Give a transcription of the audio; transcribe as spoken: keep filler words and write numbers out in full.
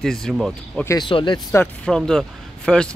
This remote. Okay, so let's start from the first.